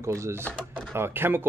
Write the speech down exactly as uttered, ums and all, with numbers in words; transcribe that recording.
Is uh, chemical.